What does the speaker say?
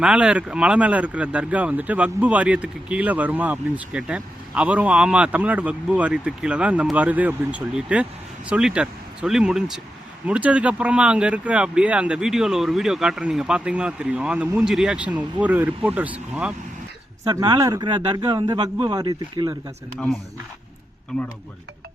மலை மேலே இருக்கிற தர்கா வந்துட்டு வக்பு வாரியத்துக்கு கீழே வருமா அப்படின்னு கேட்டேன். அவரும் ஆமாம், தமிழ்நாடு வக்பு வாரியத்துக்கு கீழே தான் இந்த வருது அப்படின்னு சொல்லிட்டார். சொல்லி முடிஞ்சதுக்கப்புறமா அங்கே இருக்கிற அப்படியே அந்த வீடியோவில் ஒரு வீடியோ காட்டுறேன், நீங்கள் பார்த்தீங்கன்னா தெரியும் அந்த மூஞ்சி ரியாக்ஷன் ஒவ்வொரு ரிப்போர்ட்டர்ஸுக்கும். சார், மேலே இருக்கிற தர்கா வந்து வக்பு வாரியத்துக்கு கீழே இருக்கா சார்? ஆமாங்க, தமிழ்நாடு வக்பு வாரியத்துக்கு.